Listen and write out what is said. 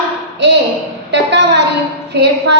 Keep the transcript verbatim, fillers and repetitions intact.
એ ટકાવારી ફેરફાર.